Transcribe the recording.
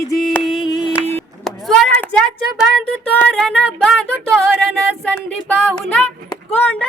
जी. स्वराज्याच बांधू तोरण, बांधू तोरण, संधी पाहून कोंड.